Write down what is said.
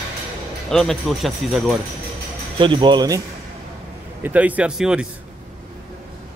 Olha como é que ficou o chassi agora. Show de bola, né? Então é isso, senhoras e senhores.